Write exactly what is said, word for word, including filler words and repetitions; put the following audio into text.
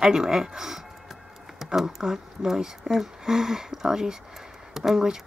Anyway. Oh god, noise. Um, apologies. Language.